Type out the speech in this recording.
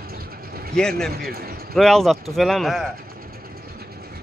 Yerlə birdir. Royal da tutub, eləmi? Hə.